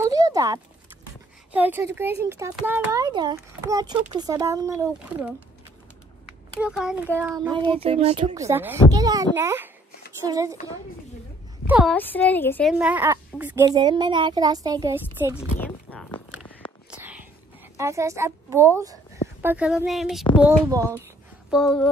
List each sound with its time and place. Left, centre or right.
0.0 s a sound: centre
1.5 s a child's voice: centre
6.6 s a child's voice: centre; by 8.4 s right
8.4 s a child's voice: centre
11.6 s speech: centre
12.7 s a child's voice: centre
15.6 s a sound: centre
17.7 s a child's voice: centre